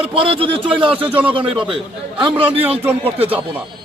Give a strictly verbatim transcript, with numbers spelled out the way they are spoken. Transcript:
পরে যদি চলে আসে জনগণ এইভাবে, আমরা নিয়ন্ত্রণ করতে যাব না।